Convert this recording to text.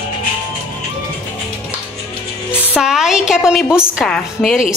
Sai que é pra me buscar. Mereço.